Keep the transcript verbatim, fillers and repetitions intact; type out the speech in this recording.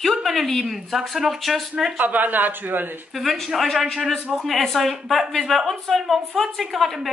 Gut, meine Lieben, sagst du noch Tschüss mit? Aber natürlich. Wir wünschen euch ein schönes Wochenende. Es soll, bei, bei uns sollen morgen vierzehn Grad in Berlin.